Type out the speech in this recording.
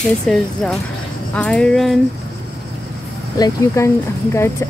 This is iron. Like you can get